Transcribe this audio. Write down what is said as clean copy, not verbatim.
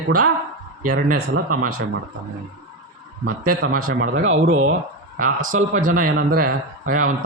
ಕೂಡ ಎರಡನೇ ಸಲ ತಮಾಷೆ ಮಾಡ್ತಾನೆ. ಮತ್ತೆ ತಮಾಷೆ ಮಾಡಿದಾಗ ಅವರು ಸ್ವಲ್ಪ ಜನ ಏನಂದರೆ, ಅವನು.